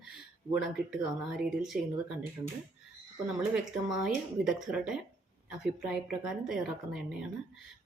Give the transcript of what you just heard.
ഗുണം കിട്ടുക ആ രീതിയിൽ ചെയ്യുന്നത് കണ്ടിട്ടുണ്ട്. അപ്പോൾ നമ്മൾ വ്യക്തമായ വിദഗ്ധരുടെ അഭിപ്രായപ്രകാരം തയ്യാറാക്കുന്ന എണ്ണയാണ്.